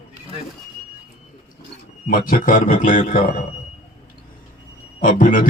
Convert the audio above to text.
మత్స్య కార్మికుల యొక్క అభ్యున్నతి.